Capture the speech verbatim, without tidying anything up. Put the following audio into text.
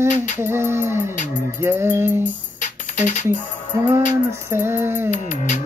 Yeah, makes me wanna say.